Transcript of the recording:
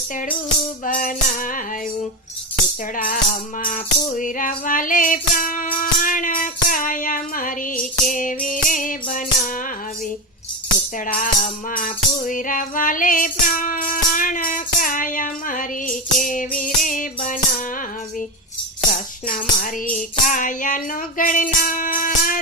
પૂતળું બનાવ્યું. પૂતળામાં પૂરા વાલે પ્રાણ, કાયા મારી કેવી રે બનાવી. પૂતળામાં પૂરા વાલે પ્રાણ, કાયા મારી કેવી રે બનાવી. કૃષ્ણ મારી કાયાનો ઘડનાર.